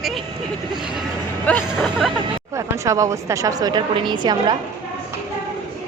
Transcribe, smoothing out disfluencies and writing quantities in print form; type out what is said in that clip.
এখন সব অবস্থা, সব সোয়েটার পরে নিয়েছি আমরা।